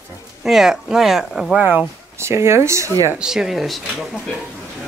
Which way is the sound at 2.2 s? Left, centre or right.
Right.